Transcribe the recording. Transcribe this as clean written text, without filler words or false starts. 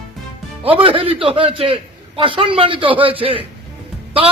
অবহেলিত হয়েছে, অসম্মানিত হয়েছে।